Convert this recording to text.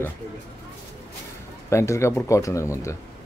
প্যান্টের কাপড় কটনের মধ্যে।